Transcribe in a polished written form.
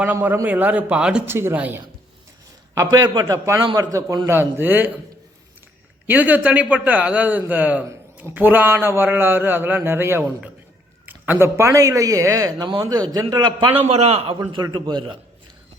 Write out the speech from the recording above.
பனைமரம்னு எல்லோரும் இப்போ அடிச்சுக்கிறாங்க. அப்பேற்பட்ட பனைமரத்தை கொண்டாந்து இதுக்கு தனிப்பட்ட, அதாவது இந்த புராண வரலாறு அதெல்லாம் நிறையா உண்டு. அந்த பனையிலேயே நம்ம வந்து ஜென்ரலாக பனைமரம் அப்படின்னு சொல்லிட்டு போயிடுறோம்.